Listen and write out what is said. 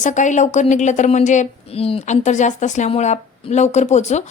सकाळी लवकर निघलं तर म्हणजे अंतर जास्त असल्यामुळे लवकर पोचू.